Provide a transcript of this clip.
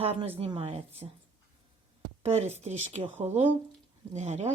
Гарно знімається. Перець трішки охолов, не гарячий.